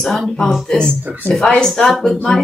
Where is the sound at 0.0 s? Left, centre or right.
Centre.